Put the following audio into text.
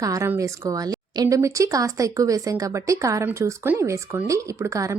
కారం వేసుకోవాలి. ఎండుమిర్చి కాస్త ఎక్కువ వేసాం కాబట్టి కారం చూసుకుని వేసుకోండి. ఇప్పుడు కారం